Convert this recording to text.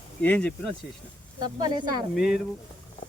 ఏం చెప్పినా అది చేసిన. తప్పలే సార్. మీరు.